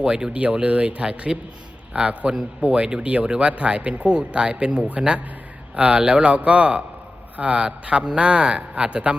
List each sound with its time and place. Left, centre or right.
0.0 s a man's voice: right
0.3 s a man's voice: right